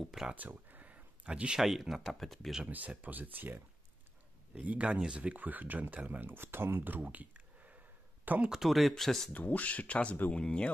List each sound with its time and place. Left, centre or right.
0.0 s speech: centre
0.3 s a sound: right
1.6 s speech: centre
2.7 s speech: right
4.6 s speech: centre
8.5 s speech: centre
9.3 s speech: left